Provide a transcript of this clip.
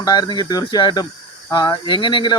ഉണ്ടായിരുന്നെങ്കിൽ തീർച്ചയായിട്ടും എങ്ങനെയെങ്കിലും.